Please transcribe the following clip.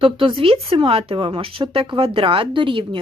Тобто звідси матимемо, що t квадрат дорівнює.